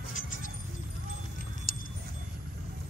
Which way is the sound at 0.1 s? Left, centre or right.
Left.